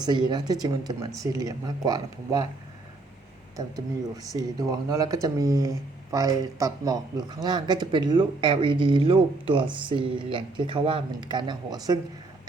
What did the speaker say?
C นะที่จริงมันจะเหมือนสี่เหลี่ยมมากกว่านะผมว่า แต่จะมีอยู่ 4 ดวงเนาะแล้วก็จะมีไฟตัดหมอกอยู่ข้างล่างก็จะเป็นรูป LED รูปตัว C อย่างที่เขาว่าเหมือนกันนะโหซึ่ง